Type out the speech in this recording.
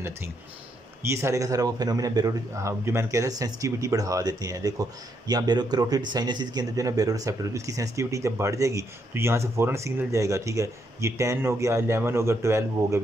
Nothing. ये सारे का सारा वो फेनोमेना बेरो, हाँ, जो मैंने कहा था सेंसिटिविटी बढ़ा देते हैं। देखो यहाँ बेरो कैरोटिड साइनसिस के अंदर जो है ना बेरो रिसेप्टर, उसकी सेंसिटिविटी जब बढ़ जाएगी तो यहाँ से फ़ौरन सिग्नल जाएगा, ठीक है। ये 10 हो गया, 11 हो गया, 12 हो गया।